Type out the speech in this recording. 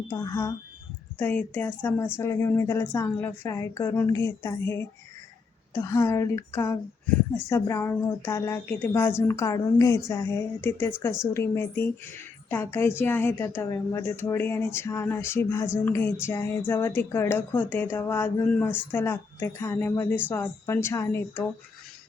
पहा, तर इथे असा मसाला घेऊन मी त्याला चांगला फ्राय करून घेत आहे. तो हलका असा ब्राऊन होत आला की ते भाजून काढून घ्यायचं आहे. तिथेच कसुरी मेथी टाकायची आहे त्या तव्यामध्ये थोडी आणि छान अशी भाजून घ्यायची आहे. जेव्हा ती कडक होते तेव्हा अजून मस्त लागते खाण्यामध्ये, स्वाद पण छान येतो.